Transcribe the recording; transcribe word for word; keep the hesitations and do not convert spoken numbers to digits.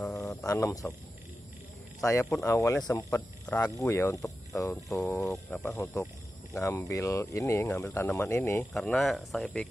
Tanam sob. Saya pun awalnya sempat ragu ya untuk, untuk apa, untuk ngambil ini, ngambil tanaman ini, karena saya pikir